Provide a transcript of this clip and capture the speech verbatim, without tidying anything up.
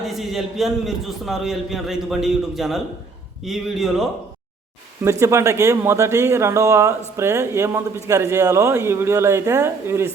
This is L P N. మీరు చూస్తున్నారు LPN రైతు బండి యూట్యూబ్ ఛానల్. ఈ వీడియోలో మిర్చి పంటకి మొదటి, రెండవ స్ప్రే ఏ మందు పిచికారీ చేయాలో ఈ వీడియోలో అయితే వివరిస్తాను.